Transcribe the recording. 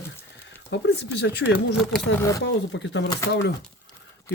А в принципі, а що, я можу поставити на паузу, поки там розставлю.